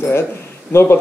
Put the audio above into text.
That. No, but.